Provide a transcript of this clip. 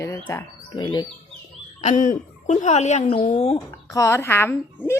เด้อจ้ะ ด้วยเหล็ก อันคุณพ่อเลี้ยงหนู ขอถามนิด